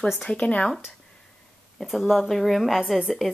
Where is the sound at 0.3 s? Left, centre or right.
Left.